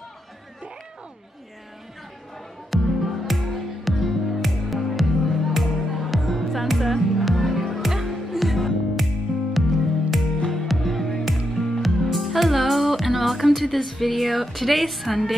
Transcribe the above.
Damn. Yeah. Sansa. Hello and welcome to this video. Today is Sunday.